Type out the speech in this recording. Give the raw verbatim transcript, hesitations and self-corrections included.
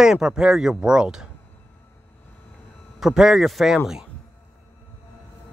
And prepare your world. Prepare your family.